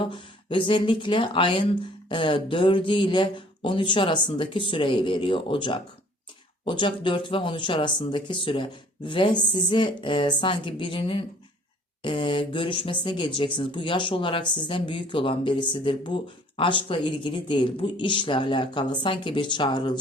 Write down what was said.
Özellikle ayın 4'ü ile 13 arasındaki süreyi veriyor Ocak. Ocak 4 ve 13 arasındaki süre ve sizi sanki birinin görüşmesine geleceksiniz. Bu yaş olarak sizden büyük olan birisidir. Bu aşkla ilgili değil. Bu işle alakalı. Sanki bir çağrılacak.